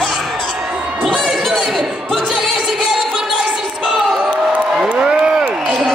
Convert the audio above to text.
Please believe it. Put your hands together for Nice and Smooth. Yeah.